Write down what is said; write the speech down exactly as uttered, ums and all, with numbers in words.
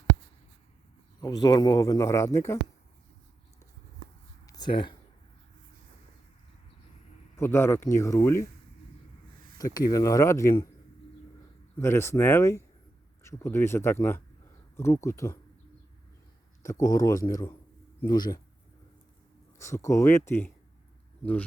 Обзор мого виноградника. Це подарок Нігрулі. Такий виноград, він вересневий. Якщо подивитися так на руку, то такого розміру. Дуже соковитий, дуже.